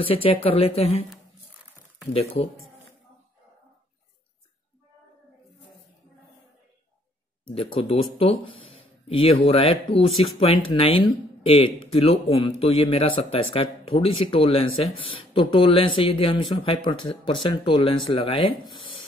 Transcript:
से चेक कर लेते हैं। देखो दोस्तों, ये हो रहा है 26.98 किलो ओम। तो ये मेरा 27 का थोड़ी सी टॉलरेंस है। तो टॉलरेंस यदि हम इसमें 5% टॉलरेंस लगाए।